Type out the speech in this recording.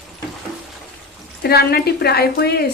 রান্নাটি প্রায় হয়ে।